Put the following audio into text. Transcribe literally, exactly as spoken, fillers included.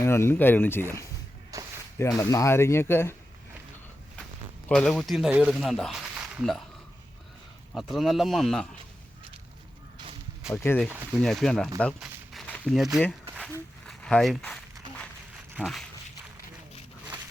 വേണമെങ്കിലും കാര്യങ്ങളും ചെയ്യാം. ഇത് കണ്ട, നാരങ്ങയൊക്കെ കൊല കുത്തി ഉണ്ടായി കിടക്കണ ഉണ്ടാ, അത്ര നല്ല മണ്ണാ. ഓക്കെ, അതെ, കുഞ്ഞാപ്പി കണ്ട ഉണ്ടാ? കുഞ്ഞാപ്പിയെ ഹായ്. ആ.